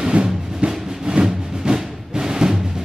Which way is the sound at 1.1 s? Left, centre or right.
Right.